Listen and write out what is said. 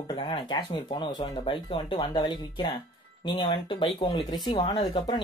கூப்பிட்டுருக்காங்க, நான் காஷ்மீர் போகணும். ஸோ இந்த பைக்கை வந்துட்டு வந்த விலைக்கு விற்கிறேன், நீங்கள் வந்துட்டு பைக் உங்களுக்கு ரிசீவ் ஆனதுக்கப்புறம்.